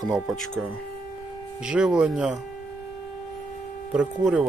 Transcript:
Кнопочкою. Живлення, прикурювач.